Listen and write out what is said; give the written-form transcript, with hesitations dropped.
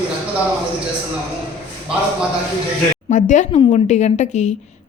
రక్తదానం అనేది చేస్తున్నాము. భారత్ మాతాకి జై. మధ్యాహ్నం 1 గంటకి.